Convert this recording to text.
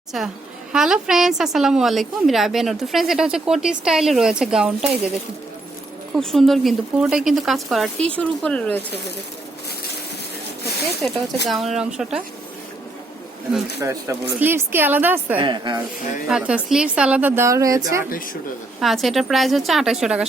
আচ্ছা, hello friends, আসসালামু আলাইকুম। আমি রাবেয়া তো ফ্রেন্ডস, এটা হচ্ছে কোটি স্টাইলে রয়েছে গাউনটা। এই যে দেখুন, খুব সুন্দর কিন্তু, পুরোটাই কিন্তু কাজ করা, টিস্যুর উপরে রয়েছে এই যে দেখুন। ওকে, তো এটা হচ্ছে গাউনের অংশটা। প্রাইসটা বলে দিন। স্লিভস কি আলাদা আছে? হ্যাঁ। আচ্ছা, স্লিভস আলাদা দেওয়া রয়েছে। 2800 টাকা। আচ্ছা, এটার প্রাইস হচ্ছে 2800 টাকা।